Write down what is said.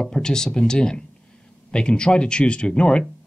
A participant in. They can try to choose to ignore it.